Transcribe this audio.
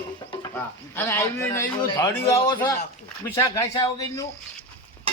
હા, અને આવ્યું ને આવ્યું ધોળિયું આવો છો મીસા ઘાસા વગરનું.